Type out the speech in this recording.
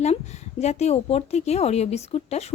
যাতে ওপর থেকে অরিও বিস্কুটটা।